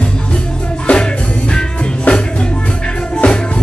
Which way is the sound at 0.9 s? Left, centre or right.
Left.